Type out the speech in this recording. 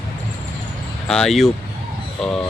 Hayop. Oh.